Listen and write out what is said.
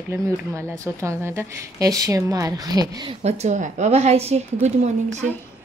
Mute मारला. सो तो सांगता हेशें मार वचो. बाबा हाय शी, गुड मॉर्निंग शी.